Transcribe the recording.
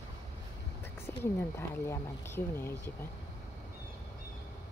특색 있는 달리아만 키우네요, 이 집은.